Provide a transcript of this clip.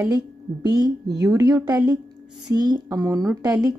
B ureotelic, C ammonotelic.